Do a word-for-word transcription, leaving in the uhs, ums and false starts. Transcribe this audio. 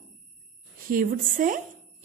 He would say.